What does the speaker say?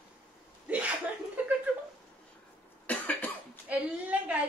എല്ലാം.